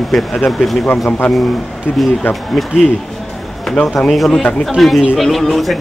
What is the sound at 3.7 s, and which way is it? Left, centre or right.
Speech, centre.